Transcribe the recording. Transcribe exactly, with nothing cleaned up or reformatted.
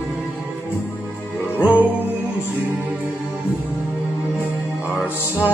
The roses are.